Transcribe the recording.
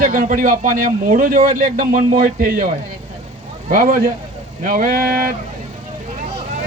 ગણપતિ બાપાને એમ મોઢું જોવે એટલે એકદમ મનમોહિત થઈ જવાય, બરાબર છે ને? હવે.